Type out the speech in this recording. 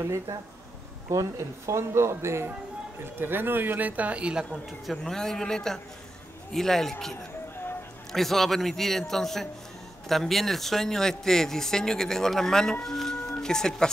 Violeta con el fondo del terreno de Violeta y la construcción nueva de Violeta y la de la esquina. Eso va a permitir entonces también el sueño de este diseño que tengo en las manos, que es el